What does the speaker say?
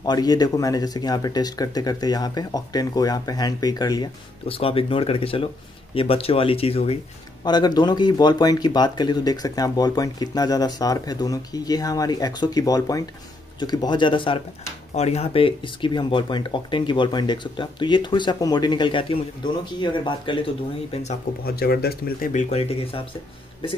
और ये देखो मैंने जैसे कि यहाँ पे टेस्ट करते करते यहाँ पे ऑक्टेन को यहाँ पे हैंड पे ही कर लिया, तो उसको आप इग्नोर करके चलो, ये बच्चों वाली चीज़ हो गई। और अगर दोनों की ही बॉल पॉइंट की बात करें तो देख सकते हैं आप बॉल पॉइंट कितना ज़्यादा शार्प है दोनों की। ये है हमारी एक्सो की बॉल पॉइंट जो कि बहुत ज़्यादा शार्प है, और यहाँ पे इसकी भी हम ball point, octane की बॉल पॉइंट देख सकते हो आप। तो ये थोड़ी सी आपको मोटी निकल के आती है। मुझे दोनों की ही अगर बात कर ले तो दोनों ही पेन्स आपको बहुत ज़बरदस्त मिलते हैं बिल्ड क्वालिटी के हिसाब से।